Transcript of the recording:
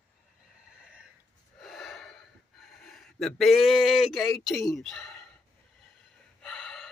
The big 18s.